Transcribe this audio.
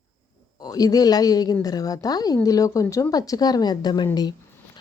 ఇది ఇలా వేగిన తర్వాత ఇందులో కొంచెం పచ్చికారం వేద్దామండి.